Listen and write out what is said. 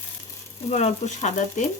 এবার অল্প সাদা তেল।